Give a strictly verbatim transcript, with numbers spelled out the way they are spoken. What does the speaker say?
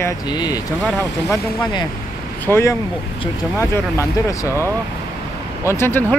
해야지. 정화를 하고 중간중간에 소형 정화조를 만들어서 온천천.